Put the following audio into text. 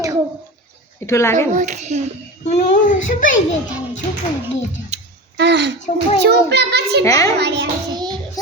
મીઠું લાગે ને? છુપાઈ ગયો, છુપાઈ ગયો. ચોપડા પછી. હે?